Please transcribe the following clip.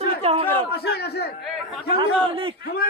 Chhatra League.